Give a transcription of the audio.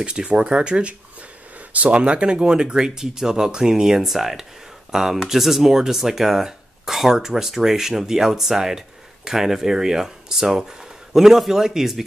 64 cartridge. So I'm not going to go into great detail about cleaning the inside. Just is more just like a cart restoration of the outside kind of area. So let me know if you like these.